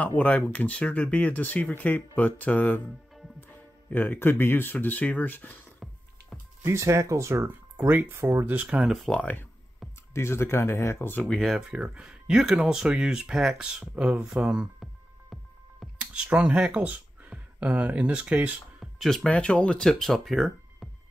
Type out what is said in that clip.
What I would consider to be a deceiver cape, but it could be used for deceivers. These hackles are great for this kind of fly. These are the kind of hackles that we have here. You can also use packs of strung hackles. In this case, just match all the tips up here.